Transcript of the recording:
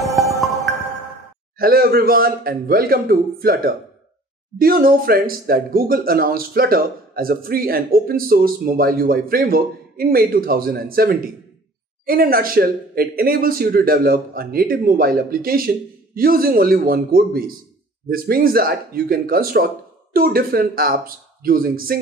Hello everyone and welcome to Flutter. Do you know, friends, that Google announced Flutter as a free and open source mobile UI framework in May 2017? In a nutshell, it enables you to develop a native mobile application using only one code base. This means that you can construct two different apps using single